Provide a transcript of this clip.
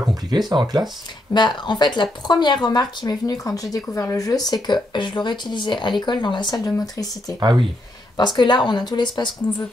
Compliqué ça en classe? Bah, en fait, la première remarque qui m'est venue quand j'ai découvert le jeu, c'est que je l'aurais utilisé à l'école dans la salle de motricité. Ah oui. Parce que là, on a tout l'espace qu'on veut.